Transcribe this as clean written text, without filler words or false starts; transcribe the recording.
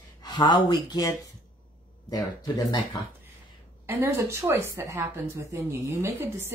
How we get there to the Mecca. And there's a choice that happens within you. You make a decision.